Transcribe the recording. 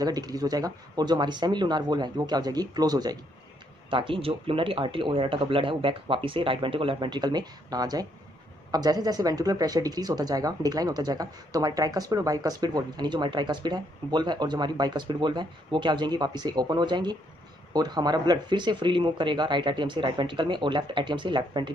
जाएगा, डिक्रीज हो जाएगा, और जो हमारी semi lunar valve है वो क्या हो जाएगी, क्लोज हो जाएगी, ताकि जो पल्मोनरी आर्टरी और एओर्टा का ब्लड है वो बैक वापस से right ventricle left ventricle में ना आ जाए। अब जैसे जैसे ventricular pressure decrease होता जाएगा, डिक्लाइन होता जाएगा, तो हमारी ट्राइकस्पिड और बाइकस्पिड वॉल्व, यानी जो हमारी ट्राइकस्पिड है वॉल्व है और जो हमारी बाइकस्पिड वॉल्व है वो क्या हो जाएंगी, वापस से ओपन हो जाएंगी, और हमारा ब्लड फिर से फ्रीली मूव करेगा राइट एट्रियम से राइट वेंट्रिकल में और लेफ्ट एट्रियम से लेफ्ट वेंट्रिकल।